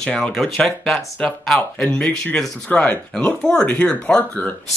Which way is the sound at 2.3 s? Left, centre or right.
Centre.